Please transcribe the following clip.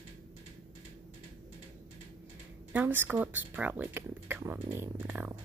Nonasculpt's probably gonna become a meme now.